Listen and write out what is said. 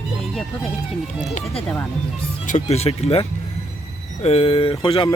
Yapı ve etkinliklerimize de devam ediyoruz. Çok teşekkürler. Hocam.